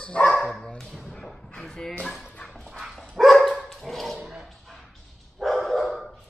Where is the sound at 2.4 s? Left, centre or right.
Centre.